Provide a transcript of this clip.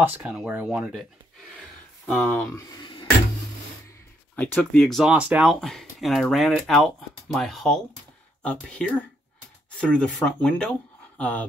Kind of where I wanted it. I took the exhaust out and I ran it out my hull up here through the front window.